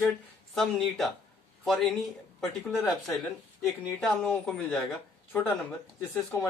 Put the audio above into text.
Get some neta for any particular epsilon, एक नीटा हम लोगों को मिल जाएगा छोटा नंबर, जिससे इसको।